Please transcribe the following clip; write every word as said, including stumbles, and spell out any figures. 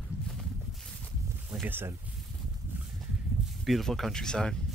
Like I said, beautiful countryside.